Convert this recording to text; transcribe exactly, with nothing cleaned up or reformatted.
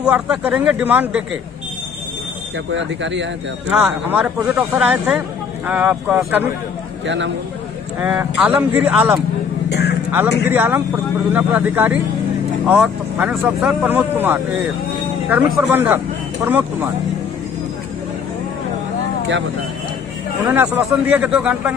वार्ता करेंगे डिमांड देके। क्या कोई अधिकारी आए थे आपके? हाँ, हमारे प्रोजेक्ट अफसर आए थे आपका कर्मी। क्या नाम? आलमगिरी आलम, आलमगिरी आलम परियोजना पदाधिकारी और फाइनेंस अफसर प्रमोद कुमार, कार्मिक प्रबंधक प्रमोद कुमार। क्या बता? उन्होंने आश्वासन दिया कि दो घंटा।